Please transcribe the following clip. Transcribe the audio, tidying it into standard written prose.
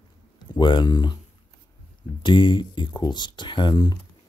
When d equals 10,